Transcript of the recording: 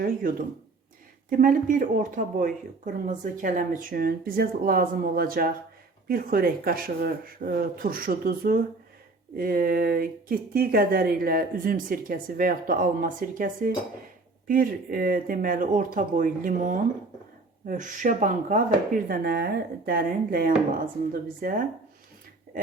Yudum. Deməli, bir orta boy qırmızı kələm üçün bizə lazım olacaq bir xörək qaşığı turşu duzu, getdiyi qədərilə üzüm sirkəsi və yaxud da alma sirkəsi, bir deməli orta boy limon, şüşə banka və bir dənə dərin ləyən lazımdır bizə.